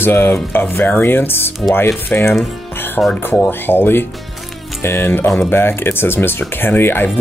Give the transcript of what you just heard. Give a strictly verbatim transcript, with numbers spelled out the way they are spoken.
A, a variant Wyatt fan, Hardcore Holly, and on the back it says Mister Kennedy. I